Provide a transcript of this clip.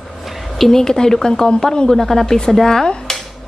Ini kita hidupkan kompor menggunakan api sedang.